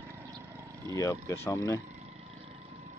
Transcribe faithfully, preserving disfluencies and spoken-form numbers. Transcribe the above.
ये आपके सामने।